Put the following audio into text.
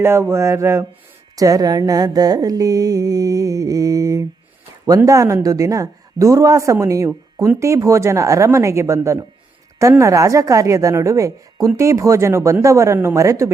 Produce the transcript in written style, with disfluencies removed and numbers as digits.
ಅವರ ಚರಣದಲ್ಲಿ. ಒಂದಾನೊಂದು ದಿನ ದೂರ್ವಾಸ ಮುನಿಯು ಕುಂತಿಭೋಜನ ಅರಮನೆಗೆ ಬಂದನು. ತನ್ನ ರಾಜಕಾರ್ಯದ ನಡುವೆ ಕುಂತಿಭೋಜನು ಬಂದವರನ್ನು ಮರೆತು.